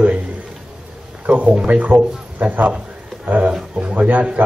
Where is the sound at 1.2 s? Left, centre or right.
Right.